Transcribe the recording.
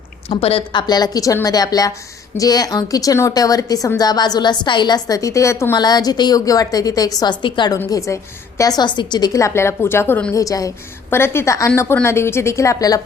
परत आपल्याला किचनमध्ये आपल्या जे किचन ओट्यावरती समजा बाजूला स्टाईल असतं, तिथे तुम्हाला जिथे योग्य वाटतं तिथे एक स्वास्तिक काढून घ्यायचं आहे. त्या स्वास्तिकची देखील आपल्याला पूजा करून घ्यायची आहे. परत तिथं अन्नपूर्णा देवीची देखील आपल्याला.